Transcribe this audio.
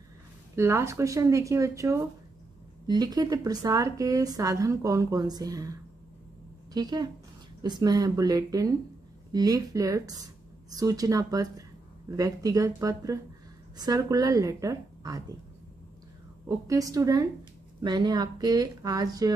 Last question देखिए बच्चों, लिखित प्रसार के साधन कौन कौन से हैं? ठीक है, इसमें है बुलेटिन, लीफलेट्स, सूचना पत्र, व्यक्तिगत पत्र, सर्कुलर लेटर आदि। ओके स्टूडेंट, मैंने आपके आज